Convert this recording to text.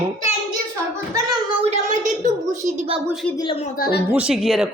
ট্যাং দিয়ে শরবত বানাও না, ওইটার মধ্যে একটু ভুসি দিবা, ভুসি দিলে মজা লাগে। বুসি গিয়ে।